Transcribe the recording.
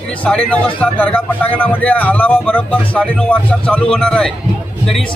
9:30 वाजता दर्गा पटांगणामध्ये अलावा बरोबर 9:30 वाजता चालू होणार आहे. तरी.